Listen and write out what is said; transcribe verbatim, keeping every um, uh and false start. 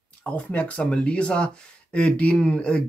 Aufmerksame Leser äh, den äh,